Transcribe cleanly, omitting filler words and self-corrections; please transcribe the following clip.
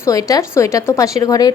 Sweater তো পাশের ঘরে।